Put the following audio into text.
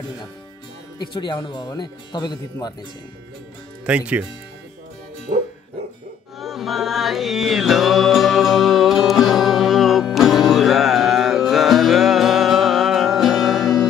एकचोटि आउनुभयो भने तपाईँको धित मर्ने छैन। Thank you. रमाइलो कुरा गर।